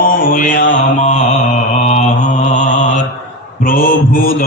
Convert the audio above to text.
আমার প্রভু।